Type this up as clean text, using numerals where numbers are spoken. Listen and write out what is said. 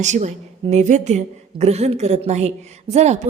शिवाय नैवेद्य ग्रहण करत नाही. जर आपण